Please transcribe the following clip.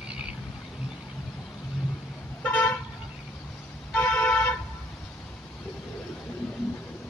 (no speech)